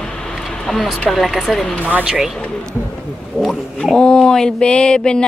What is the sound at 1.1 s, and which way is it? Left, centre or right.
Speech, centre.